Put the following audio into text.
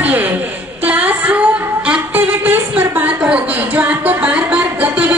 ये classroom activities पर बात होगी, जो आपको बार बार गतिविधि।